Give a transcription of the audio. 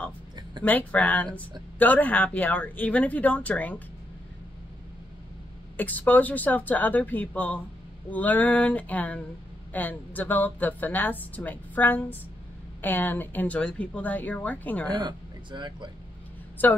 Make friends, go to happy hour, even if you don't drink. Expose yourself to other people, learn and develop the finesse to make friends and enjoy the people that you're working around. Yeah, exactly. So